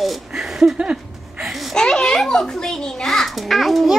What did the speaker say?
And we were cleaning up.